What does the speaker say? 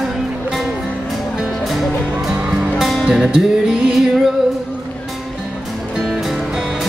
Down a dirty road.